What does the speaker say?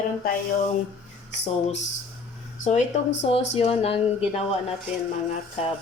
Meron tayong sauce. So, itong sauce yon ang ginawa natin, mga.